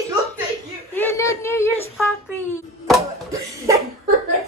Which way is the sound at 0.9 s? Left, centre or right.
Centre.